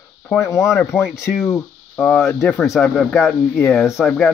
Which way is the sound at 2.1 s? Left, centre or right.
Left.